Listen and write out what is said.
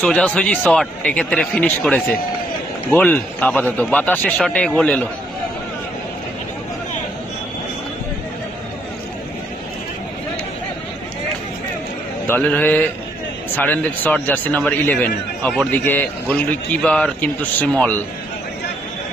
সোজাসুজি শট, এক্ষেত্রে ফিনিশ করেছে, গোল। আপাতত বাতাসের শটে গোল এলো। দলের হয়ে সারেন্দ্রের shot, jersey number 11। অপরদিকে গোলকিপার কিন্তু শ্রীমল।